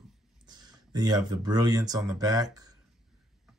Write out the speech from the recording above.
Then you have the Brilliance on the back.